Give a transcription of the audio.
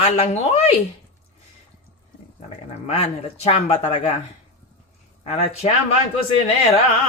Langoy! Talaga naman, ala chamba talaga. Ala chamba ang kusinera.